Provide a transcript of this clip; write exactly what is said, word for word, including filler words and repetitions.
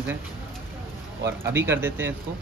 और अभी कर देते हैं इसको।